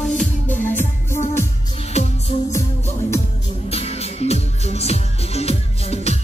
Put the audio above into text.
Một ngày sắc hoa con xôn xao gọi mời người phương xa cùng đến.